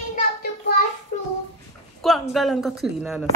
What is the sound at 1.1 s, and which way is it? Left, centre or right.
Child singing, centre.